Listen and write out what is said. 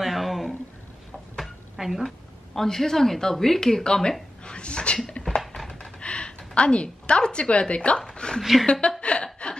아닌가? 아니 세상에, 나 왜 이렇게 까매? 진짜. 아니 따로 찍어야 될까?